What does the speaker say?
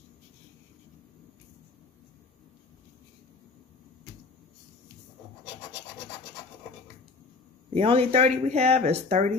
The only 30 we have is 30.